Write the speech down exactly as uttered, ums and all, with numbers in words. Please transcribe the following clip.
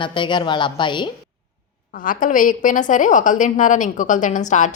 అత్తయ్య గారు వాళ్ళ అబ్బాయి. ఆకలి వేయకపోయినా సరే ఒకరు తింటున్నారని ఇంకొకరు తినడం స్టార్ట్.